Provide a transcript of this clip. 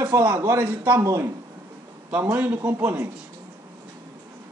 Vai falar agora é de tamanho. Tamanho do componente.